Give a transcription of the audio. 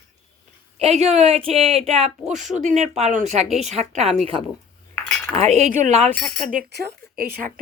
এই যে রয়েছে এটা পরশু দিনের পালং শাক, এই শাকটা আমি খাবো। আর এই যে লাল শাকটা দেখছো, এই শাকটা।